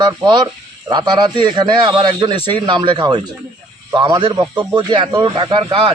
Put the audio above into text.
পর রাতারাতি এখানে আবার একজন এসেই নাম লেখা হয়েছে। তো আমাদের বক্তব্য যে এত টাকার কাজ।